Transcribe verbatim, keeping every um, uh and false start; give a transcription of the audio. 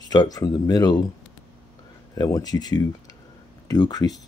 Start from the middle, and I want you to do a crease.